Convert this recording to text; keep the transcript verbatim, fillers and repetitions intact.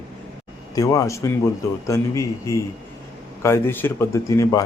तेव्हा अश्विन बोलतो, तन्वी ही कायदेशीर पद्धतीने बाहेर.